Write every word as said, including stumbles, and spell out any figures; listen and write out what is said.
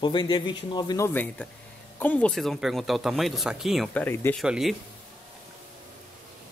Vou vender vinte e nove reais e noventa centavos. Como vocês vão perguntar o tamanho do saquinho, pera aí, deixa eu ali.